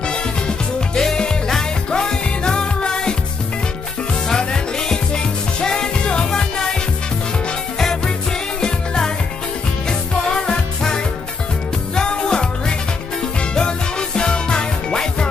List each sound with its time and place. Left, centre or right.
0.1 s music: centre
4.3 s music: centre
8.5 s music: centre